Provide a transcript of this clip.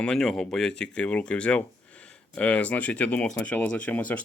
На нього, бо я тільки в руки взяв. Значить, я думав спочатку, зачем оця.